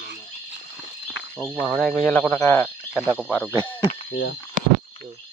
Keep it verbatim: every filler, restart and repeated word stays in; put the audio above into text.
Huwag mo, hunay ko ako nakakadako pa arog. Yeah.